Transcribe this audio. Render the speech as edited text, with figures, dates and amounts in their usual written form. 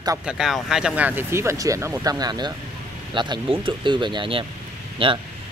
Cọc thẻ cào 200 ngàn thì phí vận chuyển nó 100 ngàn nữa là thành 4,4 triệu về nhà anh em nha.